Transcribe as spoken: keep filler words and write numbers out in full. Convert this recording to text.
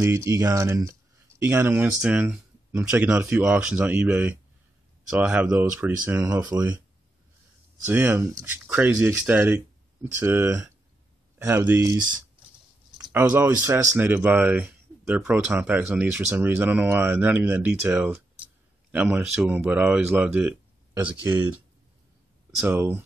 Need Egon and Egon and Winston. I'm checking out a few auctions on eBay, so I'll have those pretty soon, hopefully. So yeah, I'm crazy ecstatic to have these. I was always fascinated by their proton packs on these for some reason. I don't know why. They're not even that detailed, not much to them, but I always loved it as a kid. So